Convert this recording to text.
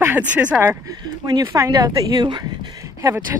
Responses are when you find out that you have a